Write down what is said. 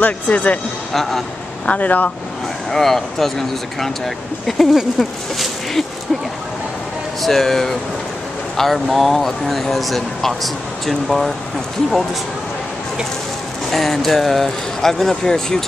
Looks, is it? Uh-uh. Not at all. Oh, I thought I was going to lose a contact. Yeah. So, our mall apparently has an oxygen bar. No, can you hold this? Yeah. And I've been up here a few